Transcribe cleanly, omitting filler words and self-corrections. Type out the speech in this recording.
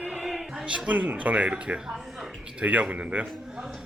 10분 전에 이렇게 대기하고 있는데요.